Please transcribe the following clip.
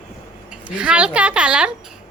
হালকা কালার।